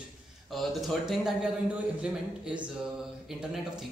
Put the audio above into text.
The third thing that we are going to implement is Internet of Things.